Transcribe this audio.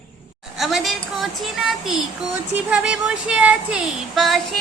আমাদের কচি নাতি কচি ভাবে বসে আছে পাশে।